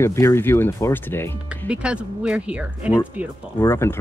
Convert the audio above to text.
A beer review in the forest today. Because we're here and it's beautiful. We're up in